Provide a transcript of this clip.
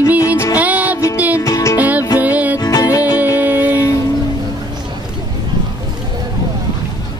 Means everything, everything.